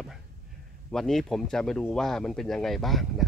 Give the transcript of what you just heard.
วันนี้ผมจะมาดูว่ามันเป็นยังไงบ้างนะ